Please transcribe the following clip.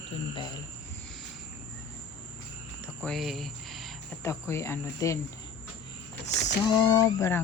Bell. At ako'y ano din. Sobrang